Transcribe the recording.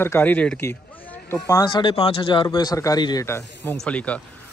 सरकारी रेट की, तो 5-5,500 रुपये सरकारी रेट है मूंगफली का।